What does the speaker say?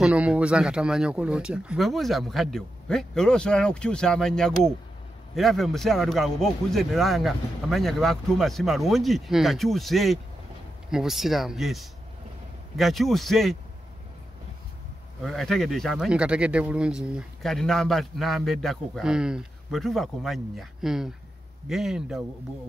Onomubuuza nga tamanyi, okola otya? Gwe buuza mukadde wo, era osobola n'okukyusa amannya go. Era ffe mu buseera batugamba oba okuze neranga amannya ge bakutuuma si malungi, gakyuse. Mu busiraamu? Yes, gakyuse. Ategedde ekyamannya? Nkategedde bulungi nnyo. Kati namba eddako kwawe. Bwe tuva ku mannya, genda.